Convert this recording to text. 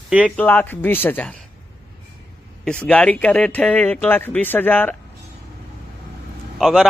1,20,000। इस गाड़ी का रेट है 1,20,000। अगर।